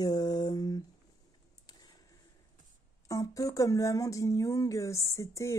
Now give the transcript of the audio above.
Un peu comme le Amandine Young, c'était